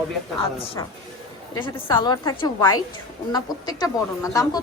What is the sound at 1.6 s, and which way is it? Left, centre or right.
Speech, centre.